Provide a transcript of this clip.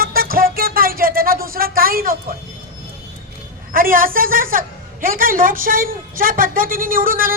फक्त खोके पाहिजे, त्यांना दुसरं काही नको. आणि असं जर हे काय लोकशाहीच्या पद्धतीने निवडून आलेलं.